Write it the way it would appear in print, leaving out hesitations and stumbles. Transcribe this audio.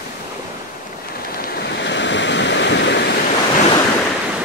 (no speech)